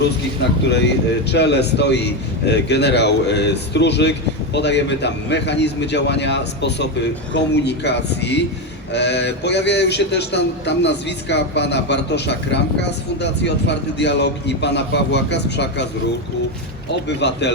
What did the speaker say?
Ruskich, na której czele stoi generał Stróżyk. Podajemy tam mechanizmy działania, sposoby komunikacji. Pojawiają się też tam nazwiska pana Bartosza Kramka z Fundacji Otwarty Dialog i pana Pawła Kasprzaka z Ruchu Obywatelskiego.